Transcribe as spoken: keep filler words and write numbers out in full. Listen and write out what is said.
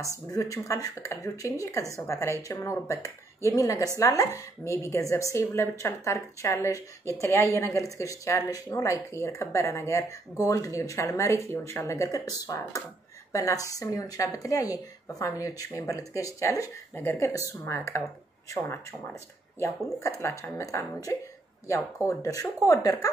ልጆችም ካለሽ በቃ ልጆቼ እንጂ ከዚህ ሰው ጋር ተለያይቼ የምኖርበት ቀን የሚል ነገር ስላለ maybe ገንዘብ save ለብቻ ልታደርግ ትችላለሽ። የተለያየ ነገር ልትገዥ ትችላለሽ። You know like የከበረ ነገር gold ሊሆን ይችላል፣ መሬት ሊሆን ይችላል። ነገር ግን እሱ አያውቀውም። በእናትሽ ስም ሊሆን ይችላል፣ በተለያየ በ family ዎች member ልትገዥ ትችላለሽ። ነገር ግን እሱ የማያውቃቸው ናቸው ማለት ነው። ያ ሁሉ ከጥላቻ የሚመጣ ነው እንጂ ያው ከወደድሽው ከወደድካት።